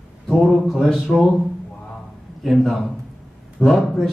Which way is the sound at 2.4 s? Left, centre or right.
Centre.